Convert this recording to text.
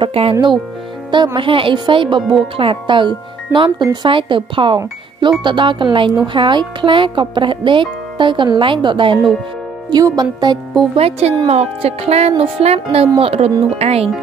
ប្រការនោះ ទើបមហាឥសីបបួលខ្លាទៅ នាំទន្សាយទៅផង។ លុះទៅដល់កន្លែងនោះហើយ ខ្លាក៏ប្រេះដេកទៅកន្លែងដដែលនោះ។ យូរបន្តិច ពស់វែកចេញមកចឹកខ្លានោះស្លាប់នៅមាត់រន្ធនោះឯង។